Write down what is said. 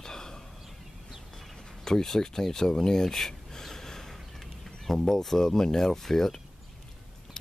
3/16 of an inch on both of them, and that'll fit.